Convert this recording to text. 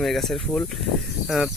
গাছের ফুল।